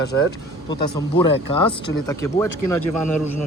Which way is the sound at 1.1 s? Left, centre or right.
Centre.